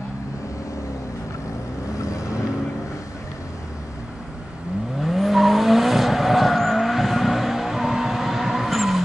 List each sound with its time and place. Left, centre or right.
2.0 s vehicle: left
5.0 s vehicle: centre